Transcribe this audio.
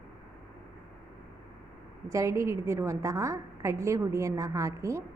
ಜರಡಿ ಹಿಡಿದಿರುವಂತಹ ಕಡಲೆ ಹುಡಿಯನ್ನು ಹಾಕಿ.